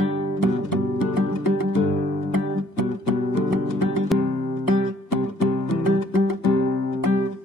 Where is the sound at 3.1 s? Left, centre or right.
Left.